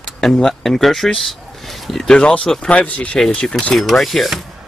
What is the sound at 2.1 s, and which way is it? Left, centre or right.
Speech, left.